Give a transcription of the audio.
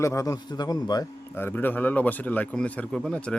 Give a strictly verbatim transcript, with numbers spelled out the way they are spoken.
ভালো থাকুন, সুস্থ থাকুন, বাই। আর ভিডিওটা ভালো লাগলে অবশ্যই like, comment, share করবেন আর চ্যানেল।